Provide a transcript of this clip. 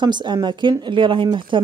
خمس أماكن. اللي راهي مهتمة.